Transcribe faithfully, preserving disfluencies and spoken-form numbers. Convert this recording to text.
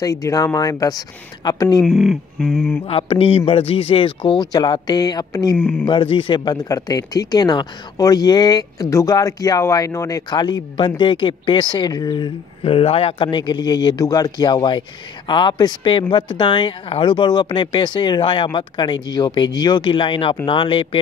ही drama है, बस अपनी अपनी मर्ज़ी से इसको चलाते हैं, अपनी मर्ज़ी से बंद करते हैं, ठीक है ना। और ये जुगाड़ किया हुआ है इन्होंने, खाली बंदे के पैसे ज़ाया करने के लिए ये जुगाड़ किया हुआ है। आप इस पे मत जाएँ, हरू भरू अपने पैसे ज़ाया मत करें जियो पे। जियो की लाइन आप ना ले।